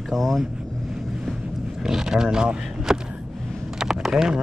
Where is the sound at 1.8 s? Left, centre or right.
Centre.